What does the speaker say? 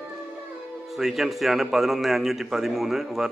ഫ്രീക്വൻസിയാണ് 11513.